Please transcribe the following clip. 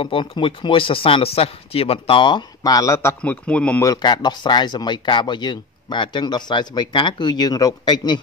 បងប្អូនក្មួយក្មួយសិស្សានុសិស្សជាបន្តបាទឥឡូវតោះក្មួយក្មួយមកមើលការដោះស្រាយសមីការរបស់យើងបាទអញ្ចឹងដោះស្រាយសមីការគឺយើងរក x នេះ។